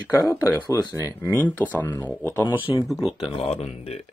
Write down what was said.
次回あたりはそうですね、ミントさんのお楽しみ袋っていうのがあるんで、